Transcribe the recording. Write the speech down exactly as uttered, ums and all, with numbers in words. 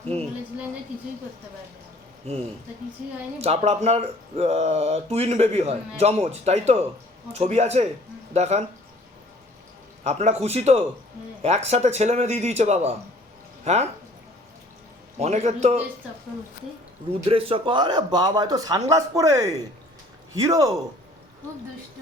হুম। বলেছিলেন যে কিছুই করতে পারবে না, হুম। তো কিছুই হয়নি। তারপর আপনার টুইন বেবি হয়, যমজ, তাই তো? ছবি আছে, দেখান। আপনারা খুশি তো? হ্যাঁ। একসাথে ছেলে মেয়ে দিয়ে দিয়েছে বাবা। হ্যাঁ, অনেকের তো রুদ্রেশ চক্রবর্তী। রুদ্রেশ চক্র, আরে বাবা, এ তো সানগ্লাস পরে হিরো। খুব দুষ্টু।